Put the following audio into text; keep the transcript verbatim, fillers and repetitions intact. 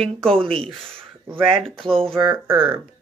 Ginkgo leaf, red clover herb.